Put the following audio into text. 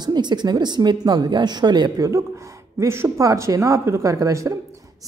X eksene göre simetrini alıyorduk. Yani şöyle yapıyorduk. Ve şu parçayı ne yapıyorduk arkadaşlarım?